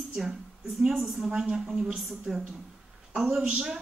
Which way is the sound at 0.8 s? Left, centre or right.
Centre.